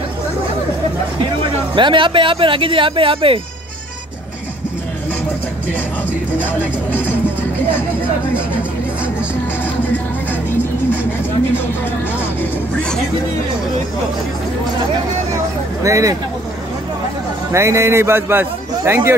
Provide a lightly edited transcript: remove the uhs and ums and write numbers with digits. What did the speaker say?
Ma'am यहाँ पे, यहाँ पे राखी जी, यहाँ पे, यहाँ पे। नहीं नहीं नहीं नहीं नहीं, बस बस, thank you.